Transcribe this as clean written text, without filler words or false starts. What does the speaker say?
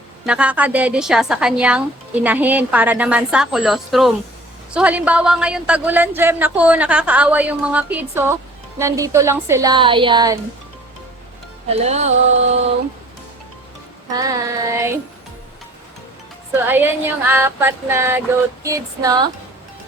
Nakakadede siya sa kanyang inahin para naman sa colostrum. So halimbawa ngayon tag-ulan, Jem, naku, nakakaawa yung mga kids, oh. Nandito lang sila, ayan. Hello! Hi! So ayan yung apat na goat kids, no?